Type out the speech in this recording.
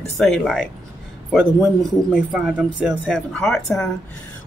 To say, like, for the women who may find themselves having a hard time